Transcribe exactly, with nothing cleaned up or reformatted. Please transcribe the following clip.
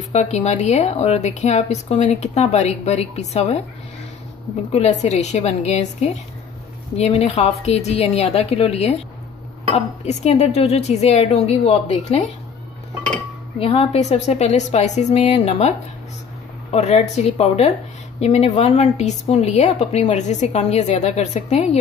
का कीमा लिया है और देखें आप इसको मैंने कितना बारीक बारीक पीसा हुआ है, बिल्कुल ऐसे रेशे बन गए हैं इसके। ये मैंने हाफ के जी यानी आधा किलो लिए। अब इसके अंदर जो जो चीज़ें ऐड होंगी वो आप देख लें। यहाँ पे सबसे पहले स्पाइसेस में है नमक और red chilli powder. ये मैंने one one teaspoon लिया है, आप अपनी मर्ज़ी से कम या ज़्यादा कर सकते हैं। ये।